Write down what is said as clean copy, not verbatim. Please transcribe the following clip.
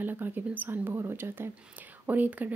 लगा के भी इंसान बोर हो जाता है। और ईद का।